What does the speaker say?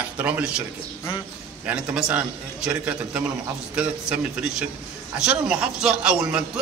احترامي للشركات. يعني انت مثلا شركة تنتمي لمحافظه كذا تسمي الفريق الشركة عشان المحافظة أو المنطقة.